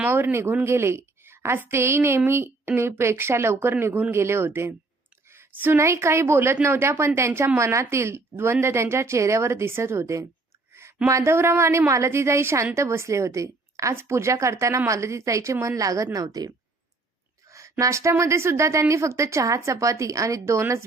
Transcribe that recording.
कामावर निघून गेले. आज तेही नेहमीपेक्षा लवकर निघून गेले होते. सुनाई काही बोलत नव्हत्या, पण त्यांच्या मनातील द्वंद्व त्यांच्या चेहऱ्यावर दिसत होते. माधवराव आणि मालतीताई शांत बसले होते. आज पूजा करताना मालतीताईचे मन लागत नव्हते. नाश्त्यामध्ये सुद्धा त्यांनी फक्त चहा, चपाती आणि दोनच.